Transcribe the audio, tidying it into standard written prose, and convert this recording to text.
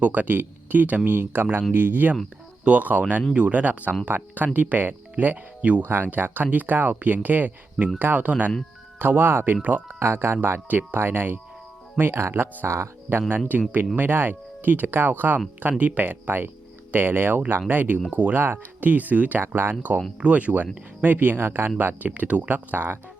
ปกติที่จะมีกำลังดีเยี่ยม ตัวเขานั้นอยู่ระดับสัมผัสขั้นที่ 8 และอยู่ห่างจากขั้นที่ 9 เพียงแค่1ก้าวเท่านั้น ทว่าเป็นเพราะอาการบาดเจ็บภายใน ไม่อาจรักษา ดังนั้นจึงเป็นไม่ได้ที่จะก้าวข้ามขั้นที่ 8 ไป แต่แล้วหลังได้ดื่มโคลาที่ซื้อจากร้านของลั่วฉวน ไม่เพียงอาการบาดเจ็บจะถูกรักษา